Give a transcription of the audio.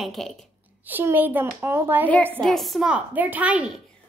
Pancake. She made them all by herself. They're small. They're tiny.